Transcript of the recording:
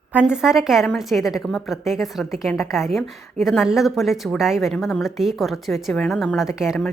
പഞ്ചസാര കാരമൽ ചെയ്തെടുക്കുമ്പോൾ പ്രത്യേകം ശ്രദ്ധിക്കേണ്ട കാര്യം, ഇത് നല്ലതുപോലെ ചൂടായി വരുമ്പോൾ നമ്മൾ തീ കുറച്ച് വെച്ച് വേണം നമ്മളത് കാരമൽ.